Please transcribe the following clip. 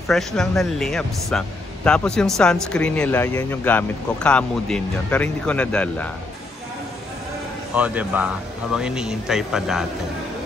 Fresh lang ng lips. Tapos yung sunscreen nila, yan yung gamit ko. Camo din yun. Pero hindi ko nadala. O, diba? Habang iniintay pa natin.